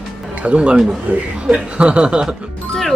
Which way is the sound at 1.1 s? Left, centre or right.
Right.